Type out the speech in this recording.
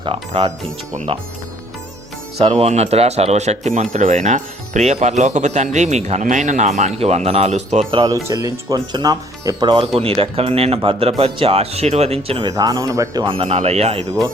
ప్రార్థించుకుందాం. సర్వోన్నతుడ, సర్వశక్తిమంతుడైన ప్రియ పరలోకపు తండ్రి, మీ ఘనమైన నామానికి వందనాలు స్తోత్రాలు చెల్లించుకొంచున్నాం. ఇప్పటివరకు నీ రెక్కలు నేను భద్రపరిచి ఆశీర్వదించిన విధానం బట్టి వందనాలయ్యా. ఇదిగో.